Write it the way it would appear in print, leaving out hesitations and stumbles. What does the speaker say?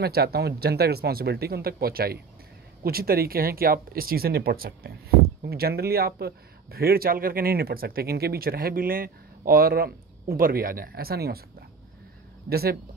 मैं चाहता हूँ जनता की रिस्पॉन्सिबिलिटी को उन तक पहुँचाइए। कुछ ही तरीके हैं कि आप इस चीज़ से निपट सकते हैं, क्योंकि जनरली आप भेड़ चाल करके नहीं निपट सकते कि इनके बीच रह भी लें और ऊपर भी आ जाएं, ऐसा नहीं हो सकता। जैसे।